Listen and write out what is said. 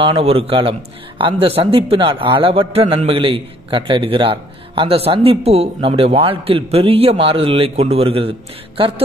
ஒரு காலம். அந்த சந்திப்பினால் அளவற்ற நன்மைகளை கட்டளையிடுகிறார். அந்த சந்திப்பு நம்முடைய வாழ்க்கையில் பெரிய மாறுதல்களை கொண்டு வருகிறது. கர்த்தர்.